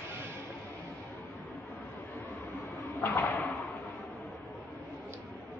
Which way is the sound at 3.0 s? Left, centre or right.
Left.